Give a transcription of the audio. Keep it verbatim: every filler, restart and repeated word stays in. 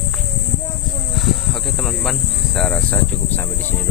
Oke teman-teman, saya rasa cukup sampai di sini dulu.